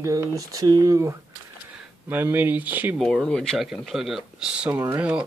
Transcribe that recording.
Goes to my MIDI keyboard, which I can plug up somewhere else.